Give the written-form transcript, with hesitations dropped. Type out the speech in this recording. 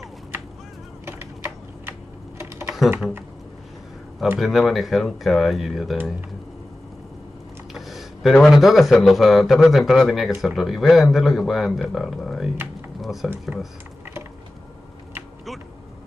Aprende a manejar un caballo, idiota, me dice. Pero bueno, tengo que hacerlo, o sea, tarde o temprano tenía que hacerlo. Y voy a vender lo que pueda vender, la verdad. Y vamos a ver qué pasa.